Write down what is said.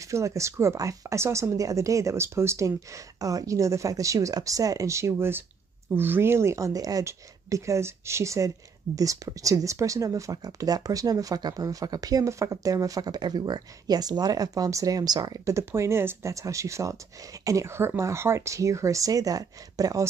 Feel like a screw up. I saw someone the other day that was posting, the fact that she was upset and she was really on the edge because she said, to this person, I'm a fuck up. To that person, I'm a fuck up. I'm a fuck up here, I'm a fuck up there, I'm a fuck up everywhere. Yes, a lot of F-bombs today, I'm sorry. But the point is, that's how she felt. And it hurt my heart to hear her say that. But I also